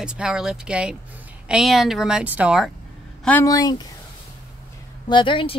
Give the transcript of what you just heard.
It's power lift gate and remote start. HomeLink, leather interior.